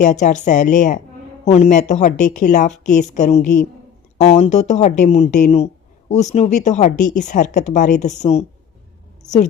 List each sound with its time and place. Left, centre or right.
0.0 s speech: left